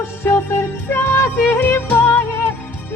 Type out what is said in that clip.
Що серця зігріває.